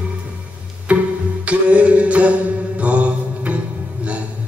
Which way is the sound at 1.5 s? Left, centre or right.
Right.